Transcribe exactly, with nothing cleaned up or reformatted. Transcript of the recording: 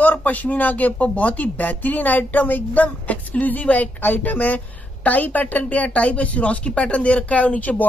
और पश्मीना के ऊपर बहुत ही बेहतरीन आइटम, एकदम एक्सक्लूसिव आइटम है। टाई पैटर्न पे है, टाई पे सिरोस्की पैटर्न दे रखा है और नीचे।